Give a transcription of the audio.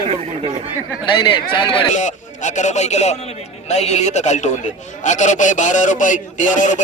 नाही नाही, चांग किलो 11 रुपये किलो. नाही गेली तर खाली ठेवून दे. 11 रुपये, 12 रुपये, 13 रुपये.